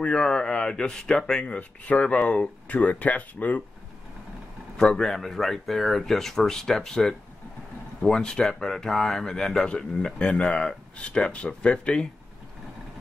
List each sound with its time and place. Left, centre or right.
0.0 s speech: centre
4.7 s speech: centre